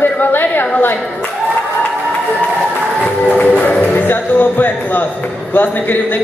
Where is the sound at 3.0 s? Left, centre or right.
Left.